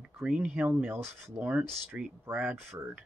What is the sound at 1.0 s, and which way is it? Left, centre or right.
Speech, right.